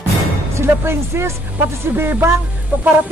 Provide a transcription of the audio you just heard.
Sila Princess, pati si Bebang, paparating.